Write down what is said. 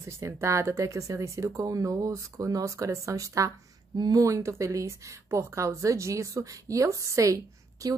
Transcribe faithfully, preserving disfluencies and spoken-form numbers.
Sustentado, até que o Senhor tem sido conosco, nosso coração está muito feliz por causa disso, e eu sei que o